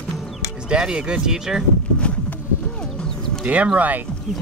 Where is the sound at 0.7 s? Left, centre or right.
Centre.